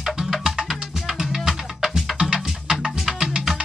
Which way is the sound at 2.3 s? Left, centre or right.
Right.